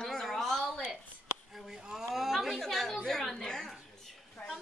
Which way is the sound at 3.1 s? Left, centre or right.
Centre.